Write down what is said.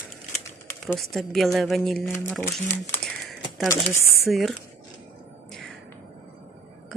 Просто белое ванильное мороженое. Также сыр.